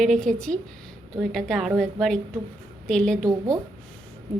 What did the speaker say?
রেখেছি। তো এটাকে আরও একবার একটু তেলে দেবো।